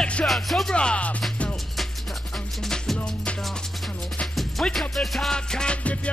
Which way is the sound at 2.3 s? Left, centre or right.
Centre.